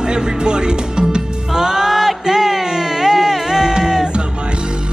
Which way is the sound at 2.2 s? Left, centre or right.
Centre.